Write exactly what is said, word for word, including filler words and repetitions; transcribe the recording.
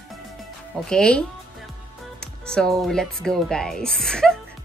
Okay? So, let's go, guys.